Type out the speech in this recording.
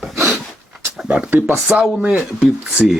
Так, типа сауни під ці.